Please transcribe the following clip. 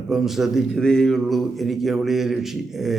അല്പം ശ്രദ്ധിച്ചതേയുള്ളൂ. എനിക്ക് അവളെ.